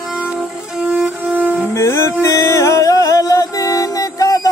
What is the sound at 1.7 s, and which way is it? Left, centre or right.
Music, left.